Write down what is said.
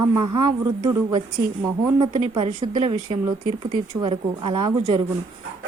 మహావృద్ధుడు వచ్చి మహోన్నతుని పరిశుద్ధుల విషయంలో తీర్పు తీర్చు వరకు అలాగు జరుగును.